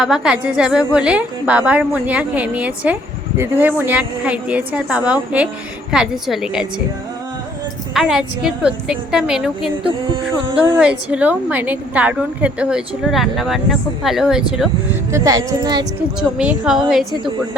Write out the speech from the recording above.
বাবা কাজে যাবে বলে বাবার মুনিয়া খেয়ে নিয়েছে, দিদিভাই মুনিয়াকে খাইয়ে দিয়েছে, আর বাবাও খেয়ে কাজে চলে গেছে। আর আজকের প্রত্যেকটা মেনু কিন্তু খুব সুন্দর হয়েছিল, মানে দারুণ খেতে হয়েছিল, রান্না বান্না খুব ভালো হয়েছিল। তো তার জন্য আজকে জমিয়ে খাওয়া হয়েছে দুপুরবেলা।